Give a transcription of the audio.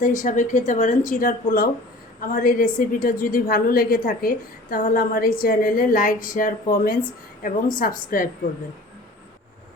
হিসাবে খেতে পারেন চিড়ার পোলাও। আমার এই রেসিপিটা যদি ভালো লেগে থাকে তাহলে আমার এই চ্যানেলে like, share, comments এবং সাবস্ক্রাইব করবেন।